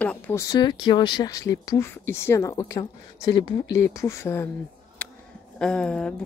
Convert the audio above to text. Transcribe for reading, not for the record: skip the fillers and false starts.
Alors pour ceux qui recherchent les poufs, ici il n'y en a aucun. C'est les poufs.